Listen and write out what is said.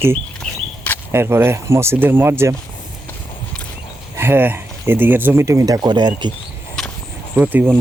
কি। এরপরে মসজিদের মজ্জেম, হ্যাঁ এদিকের জমি টমিটা করে আর কি। প্রতিবন্ধী।